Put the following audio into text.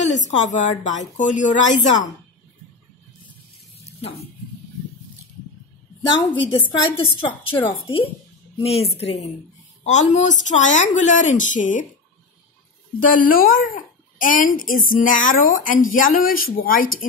Is covered by coleorhiza. Now we describe the structure of the maize grain. Almost triangular in shape. The lower end is narrow and yellowish white in